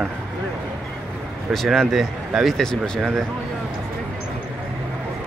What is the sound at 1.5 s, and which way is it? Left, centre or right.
Speech, centre.